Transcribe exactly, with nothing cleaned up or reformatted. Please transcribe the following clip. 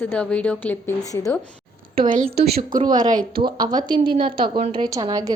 Video clippings ಇದು. Twelfth ಶುಕ್ರವಾರ ಇತ್ತು. ಅವತ್ತಿನ ದಿನ ತಗೊಂಡ್ರೆ ಚೆನ್ನಾಗಿ.